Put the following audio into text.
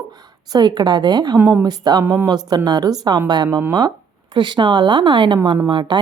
So ఇక్కడ అదే అమ్మమ్మ వస్తున్నారు, సాంబాయ్ అమ్మమ్మ, కృష్ణ వాళ్ళ నాయనమ్మ అనమాట.